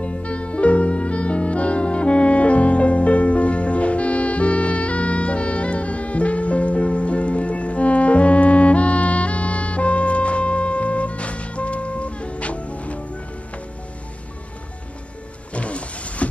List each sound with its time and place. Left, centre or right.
0.0 s music: left
15.5 s music: left